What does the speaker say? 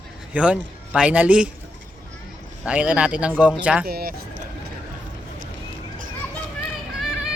Yun, finally. Nakita natin ng Gong Cha.